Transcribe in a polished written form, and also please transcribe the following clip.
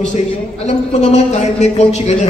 Sa inyo. Alam ko naman kahit may kotse ka na.